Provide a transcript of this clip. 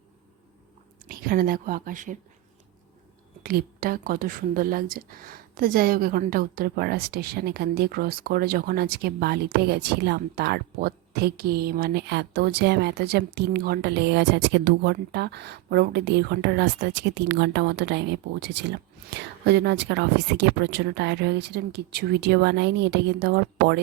এখানে দেখো আকাশের ক্লিপটা কত সুন্দর লাগছে। তো যাই হোক, এখন এটা উত্তরপাড়া স্টেশন, এখান দিয়ে ক্রস করে যখন আজকে বালিতে গেছিলাম তারপর থেকে মানে এত জ্যাম, এত জ্যাম, 3 ঘন্টা লেগে গেছে আজকে। 2 ঘন্টা, মোটামুটি 1.5 ঘন্টার রাস্তা আজকে 3 ঘন্টা মতো টাইমে পৌঁছেছিলাম। ওই জন্য আজকে আর অফিসে গিয়ে প্রচণ্ড টায়ার্ড হয়ে গেছিলাম, কিচ্ছু ভিডিও বানাইনি। এটা কিন্তু আমার পরে।